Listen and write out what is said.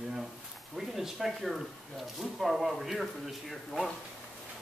Yeah. We can inspect your blue car while we're here for this year if you want.